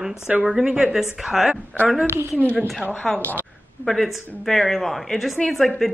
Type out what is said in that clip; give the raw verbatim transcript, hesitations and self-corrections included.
So we're gonna get this cut. I don't know if you can even tell how long, but it's very long. It just needs like the